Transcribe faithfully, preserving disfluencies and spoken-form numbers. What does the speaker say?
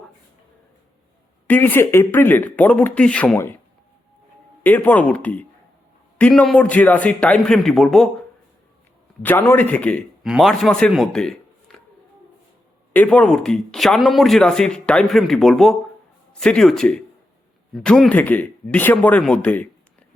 তিরিশে এপ্রিলের পরবর্তী সময়। এর পরবর্তী তিন নম্বর যে রাশির টাইম ফ্রেমটি বলবো, জানুয়ারি থেকে মার্চ মাসের মধ্যে। এর পরবর্তী চার নম্বর যে রাশির টাইম ফ্রেমটি বলবো, সেটি হচ্ছে জুন থেকে ডিসেম্বরের মধ্যে।